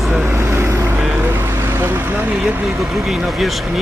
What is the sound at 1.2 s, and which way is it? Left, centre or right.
Vehicle, right.